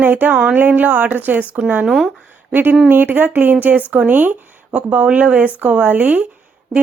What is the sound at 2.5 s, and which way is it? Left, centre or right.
Speech, right.